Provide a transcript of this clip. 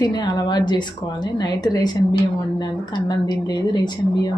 తినే అలవాటు చేసుకోవాలి. నైట్ రేషన్ బియ్యం వండినందుకు అన్నం తినలేదు. రేషన్ బియ్యం.